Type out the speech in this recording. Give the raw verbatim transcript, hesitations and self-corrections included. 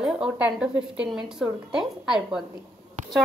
ఒక ten to fifteen minutes ఉడికితే అయిపోద్ది.